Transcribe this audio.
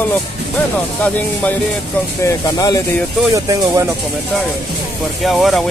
Bueno, casi en mayoría de canales de YouTube yo tengo buenos comentarios. Porque ahora voy